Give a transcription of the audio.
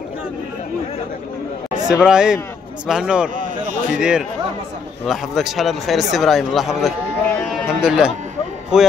سي إبراهيم صباح النور، كي داير؟ الله يحفظك. شحال هذا الخير السي إبراهيم، الله يحفظك. الحمد لله خويا.